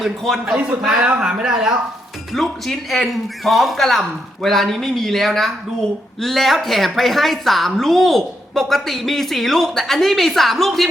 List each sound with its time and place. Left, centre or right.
0.4 s a man's voice: centre
2.3 s a woman's voice: centre